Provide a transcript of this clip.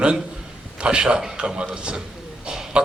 Paşa kamarası.